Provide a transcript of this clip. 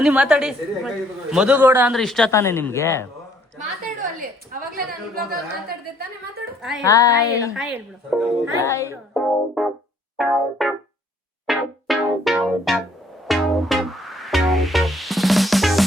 ನೀವು ಮಾತಾಡಿ. ಮಧುಗೌಡ ಅಂದ್ರೆ ಇಷ್ಟ ತಾನೆ ನಿಮ್ಗೆ? ಮಾತಾಡು ಅಲ್ಲಿ. ಅವಾಗ್ಲೇ ನಾನು ಬ್ಲಾಗ್ ಮಾತಾಡ್ದೆ ತಾನೆ, ಮಾತಾಡು. ಹಾಯ್. ಹಾಯ್ ಹೇಳ್ಬಿಡು. ಹಾಯ್.